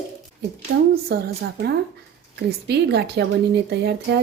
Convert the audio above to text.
એકદમ સરસ આપણા ક્રિસ્પી ગાંઠિયા બનીને તૈયાર થયા.